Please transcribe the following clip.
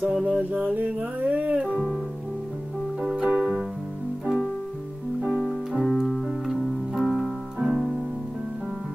Abadlali ngaye.